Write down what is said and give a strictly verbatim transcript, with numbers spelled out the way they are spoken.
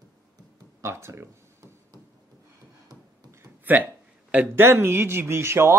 Arteriole. فالدم يجي بشوارع.